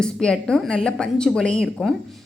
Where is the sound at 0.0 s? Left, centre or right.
Centre.